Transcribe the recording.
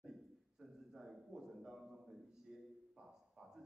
理，甚至在过程当中的一些法制。